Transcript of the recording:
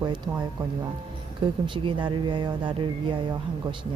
애통하였거니와 그 금식이 나를 위하여 나를 위하여 한 것이냐.